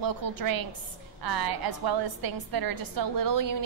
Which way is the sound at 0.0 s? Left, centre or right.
Right.